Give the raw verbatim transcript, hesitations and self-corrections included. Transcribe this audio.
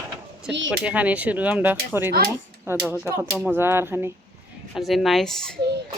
চটপটি খানি শুরু আমরা করে দিব। কত মজার খানি আর যে নাইস।